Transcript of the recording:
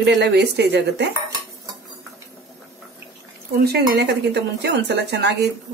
ಎಲ್ಲ ವೇಸ್ಟೇಜ್ ಆಗುತ್ತೆ. ಹುಣಸೆ ನೆನೆಕೋದಕ್ಕಿಂತ ಮುಂಚೆ ಒಂದ್ಸಲ ಚೆನ್ನಾಗಿ